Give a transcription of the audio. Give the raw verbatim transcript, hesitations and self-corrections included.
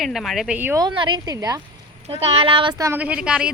ഉണ്ട്. മഴ പെയ്യോന്നറിയത്തില്ല, കാലാവസ്ഥ നമുക്ക് ശരിക്കും അറിയ.